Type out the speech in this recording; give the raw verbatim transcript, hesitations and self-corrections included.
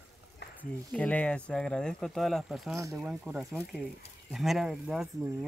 Y que les agradezco a todas las personas de buen corazón que la mera verdad sin